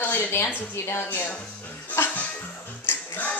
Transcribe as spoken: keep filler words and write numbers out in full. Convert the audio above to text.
Really to dance with you, don't you?